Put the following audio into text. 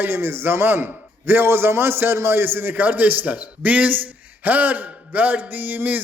Zaman ve o zaman sermayesini kardeşler, biz her verdiğimiz